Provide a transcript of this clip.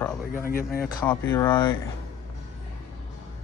Probably gonna get me a copyright.